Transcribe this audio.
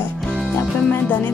यहाँ पे मैं दाने।